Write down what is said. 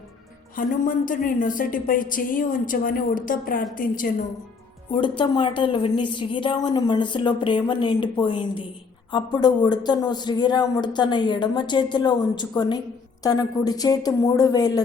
హనుమంతుని నొసటిపై చెయ్యి ఉంచమని ఉడత ప్రార్థించెను. ఉడత మాటలు విని శ్రీరాముని మనసులో ప్రేమ నిండిపోయింది. అప్పుడు ఉడతను శ్రీరాముడు తన ఎడమ చేతిలో ఉంచుకొని తన కుడి చేతి మూడు వేళ్ల.